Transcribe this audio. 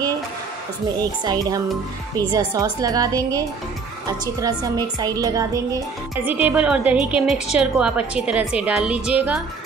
उसमें एक साइड हम पिज़्ज़ा सॉस लगा देंगे, अच्छी तरह से हम एक साइड लगा देंगे। वेजिटेबल और दही के मिक्सचर को आप अच्छी तरह से डाल लीजिएगा।